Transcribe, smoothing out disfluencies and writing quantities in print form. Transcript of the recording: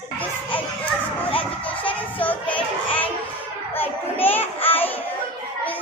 This school education is so great, and today I will.